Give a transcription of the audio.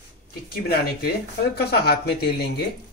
टिक्की बनाने के लिए हल्का सा हाथ में तेल लेंगे।